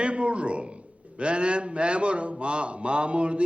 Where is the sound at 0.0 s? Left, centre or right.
Right.